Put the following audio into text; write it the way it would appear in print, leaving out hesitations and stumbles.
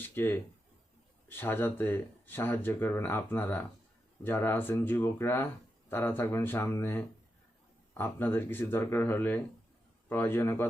কে সাজাতে সাহায্য করবেন আপনারা। যারা আছেন যুবকরা, তারা থাকবেন সামনে। আপনাদের কিছু দরকার হলে প্রয়োজনে।